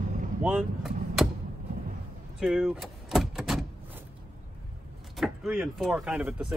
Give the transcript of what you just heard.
1, 2, 3, and 4 kind of at the same.